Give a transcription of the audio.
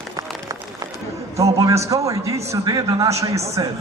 То обов'язково йдіть сюди до нашої сцени.